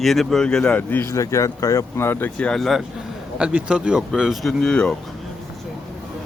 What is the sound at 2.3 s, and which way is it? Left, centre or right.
Speech, centre.